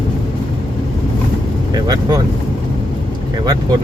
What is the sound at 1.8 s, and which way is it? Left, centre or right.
Speech, centre.